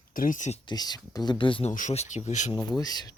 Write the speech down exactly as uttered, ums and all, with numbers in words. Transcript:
тридцять, десь приблизно о шостій вийшов на вулицю.